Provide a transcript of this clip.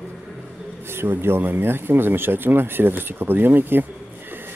Все отделано мягким, замечательно. Все электростеклоподъемники.